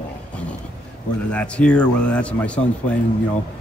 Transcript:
Whether that's here, whether that's my son's playing, you know,